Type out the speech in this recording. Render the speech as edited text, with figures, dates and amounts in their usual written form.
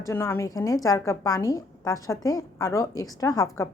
জন্য আমি এখানে 4 কাপ পানি, তার সাথে আরও extra half cup.